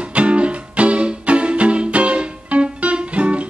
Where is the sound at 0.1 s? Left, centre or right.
Right.